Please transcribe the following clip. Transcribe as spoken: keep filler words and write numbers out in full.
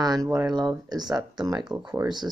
And what I love is that the Michael Kors is